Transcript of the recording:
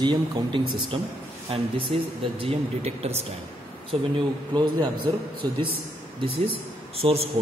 GM counting system and this is the GM detector stand. So when you closely observe, so this is source.